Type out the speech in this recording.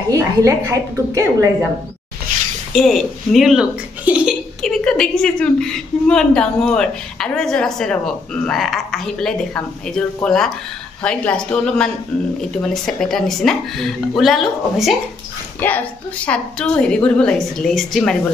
আহিলে খাই পুটুককৈ ওলাই যাম। এই নিউ লুক কেনেকুৱা দেখিছেচোন, ইমান ডাঙৰ। আৰু এযোৰ আছে, ৰ'ব, আহি পেলাই দেখাম। এইযোৰ ক'লা হয়, গ্লাছটো অলপমান এইটো মানে চেপেটা নিচিনা। ওলালোঁ হৈছে। ইয়াৰ চাৰ্টটো হেৰি কৰিব লাগিছিলে, ইস্ত্ৰি মাৰিব।